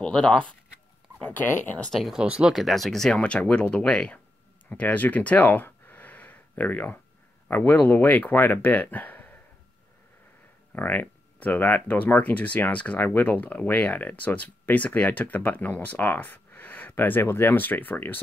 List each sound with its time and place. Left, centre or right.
0.0 s speech: centre
1.2 s speech: left
1.9 s speech: centre
2.1 s speech: centre
2.5 s speech: centre
3.2 s speech: centre
10.7 s speech: left